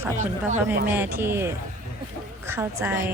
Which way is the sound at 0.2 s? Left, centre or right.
Centre.